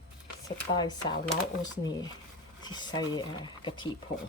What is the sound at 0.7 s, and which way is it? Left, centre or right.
Speech, centre.